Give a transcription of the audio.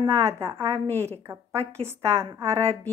Канада, Америка, Пакистан, Арабия.